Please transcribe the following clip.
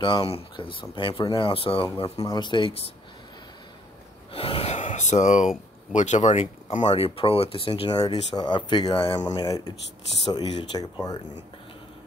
Dumb, because I'm paying for it now, so learn from my mistakes. So, which I'm already a pro at this engine already, so I figure I am. I mean, it's just so easy to take apart and